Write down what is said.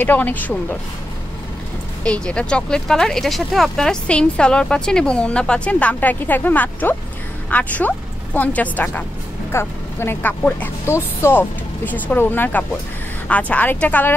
এটা অনেক সুন্দর। এই যেটা চকলেট কালার, এটার সাথেও আপনারা সেম সালোয়ার পাচ্ছেন এবং ওড়না পাচ্ছেন। দামটা একই থাকবে মাত্র 850 টাকা। মানে কাপড় এত সফট, বিশেষ করে ওড়নার কাপড়। আচ্ছা, আরেকটা কালার।